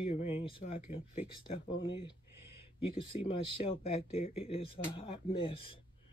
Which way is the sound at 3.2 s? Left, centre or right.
Centre.